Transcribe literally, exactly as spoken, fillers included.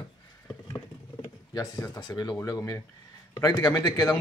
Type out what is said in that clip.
Ya sí hasta se ve luego, luego, miren. Prácticamente queda un